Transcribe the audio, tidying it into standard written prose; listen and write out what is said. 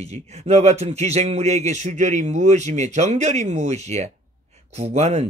너 같은 기생물에게 수절이 무엇이며 정절이 무엇이야? 구관은